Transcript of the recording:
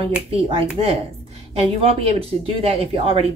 On your feet like this. And you won't be able to do that if you're already